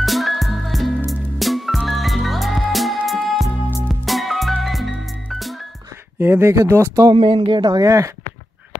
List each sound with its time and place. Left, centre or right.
0.0 s music: centre
6.1 s speech: right
7.1 s speech: right
7.8 s speech: right